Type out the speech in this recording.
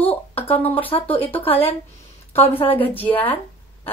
Account nomor 1 itu kalian kalau misalnya gajian,